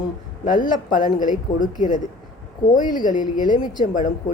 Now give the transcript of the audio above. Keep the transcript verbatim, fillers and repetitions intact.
நல்ல பலன்களை கொடுக்கிறது. கோயில்களில் எலுமிச்சம்பழம்.